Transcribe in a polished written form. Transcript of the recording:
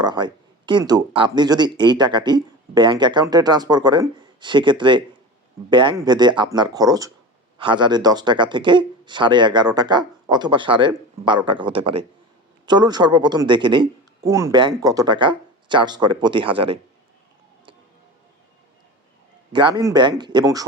হয়। কিন্তু আপনি যদি এই টাকাটি ব্যাংক অ্যাকাউন্টে ট্রান্সফার করেন, সেক্ষেত্রে ব্যাংক ভেদে আপনার খরচ হাজারে 10 টাকা থেকে 11.5 টাকা অথবা 12.5 টাকা হতে পারে। চলুন সর্বপ্রথম দেখে নেই কোন ব্যাংক কত টাকা চার্জ করে প্রতি হাজারে। গ্রামীণ ব্যাংক এবং